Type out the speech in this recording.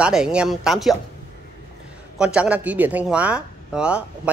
Giá để anh em 8 triệu. Con trắng đăng ký biển Thanh Hóa. Đó, máy.